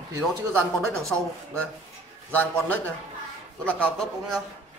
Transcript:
Thì nó chữ Giant Connect đằng sau đây, Giant Connect này, rất là cao cấp đúng không nhá.